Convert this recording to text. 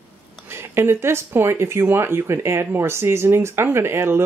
And at this point, if you want, you can add more seasonings. I'm going to add a little.